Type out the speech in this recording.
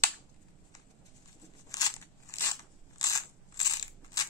(no speech)